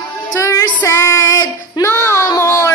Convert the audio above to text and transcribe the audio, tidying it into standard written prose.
Doctor said no more.